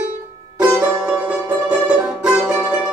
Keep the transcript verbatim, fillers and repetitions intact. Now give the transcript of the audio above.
(no speech)